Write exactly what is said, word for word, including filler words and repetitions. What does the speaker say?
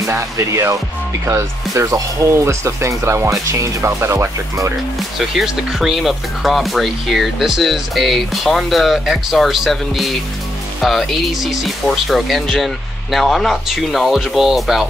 That video because there's a whole list of things that I want to change about that electric motor. So here's the cream of the crop right here. This is a Honda X R seventy uh, eighty C C four-stroke engine. Now, I'm not too knowledgeable about